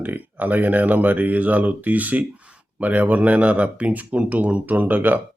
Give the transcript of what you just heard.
అలాగేనైనా మరి వీసాలు తీసి మరి ఎవరినైనా రప్పించుకుంటూ ఉంటుండగా.